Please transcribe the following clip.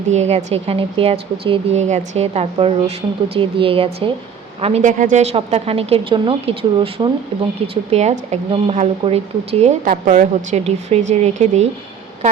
দিয়ে গেছে, এখানে পেঁয়াজ কুচিয়ে দিয়ে গেছে, তারপর রসুন কুচিয়ে দিয়ে গেছে। আমি দেখা যায় সপ্তাহখানেকের জন্য কিছু রসুন এবং কিছু পেঁয়াজ একদম ভালো করে কুচিয়ে তারপরে হচ্ছে ডিপ ফ্রিজে রেখে দিই।